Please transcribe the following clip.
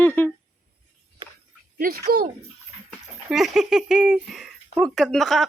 Let's go. Huwag ka naka.